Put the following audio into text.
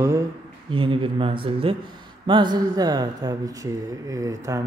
Yeni bir mənzildir. Mənzildə təbii ki, təmir.